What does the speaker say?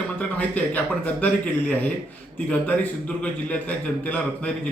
मंत्र्यांना माहिती आहे की आपण गद्दारी केलेली आहे. ती गद्दारी सिंधुदुर्ग जिल्ह्यातल्या जनतेला, रत्नागिरी.